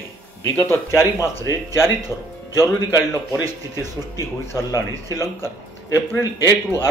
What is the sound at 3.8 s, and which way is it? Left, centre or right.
Speech, left.